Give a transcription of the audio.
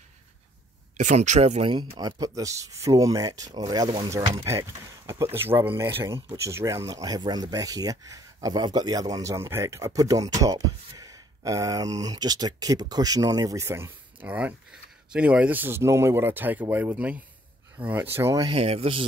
If I'm traveling, I put this floor mat, or the other ones are unpacked. I put this rubber matting, which is I have round the back here. I've got the other ones unpacked. I put it on top, just to keep a cushion on everything. All right. So anyway, this is normally what I take away with me. All right, so I have, this is